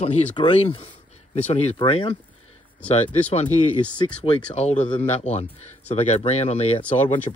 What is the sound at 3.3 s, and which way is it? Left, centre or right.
Speech, left.